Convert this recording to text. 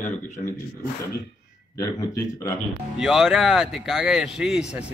Lo que realmente me gusta a mí. Ver como un chiste para mí. Y ahora te cagas de risa.